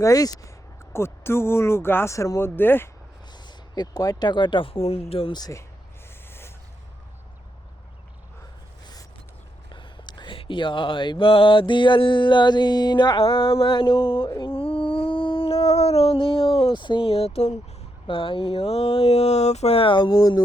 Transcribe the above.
Guys, কতগুলো গাছের মধ্যে কয়টা কয়টা ফুল জমছে। ইয়া ইবাদিয়াল্লাযীনা আমানু ইন্না আরদি ওয়াসিয়াতুন ফাইয়ায়া ফা'বুদুন।